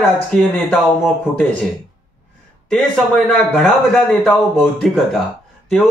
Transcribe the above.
રાજકીય નેતાઓમાં ખૂટે છે. તે સમયના ઘણા બધા નેતાઓ બૌદ્ધિક હતા. તેઓ